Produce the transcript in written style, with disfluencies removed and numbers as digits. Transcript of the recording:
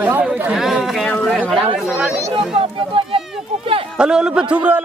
ᱟᱞᱚ, ᱟᱞᱚ ᱯᱮ ᱛᱷᱩᱵᱨᱟᱹ᱾